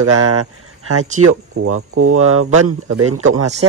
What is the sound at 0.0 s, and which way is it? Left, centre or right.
Speech, right.